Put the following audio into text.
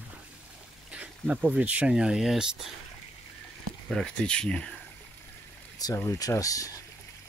Napowietrzenia jest praktycznie cały czas.